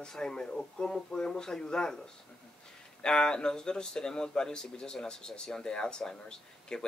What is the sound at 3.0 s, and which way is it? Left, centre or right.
Speech, centre.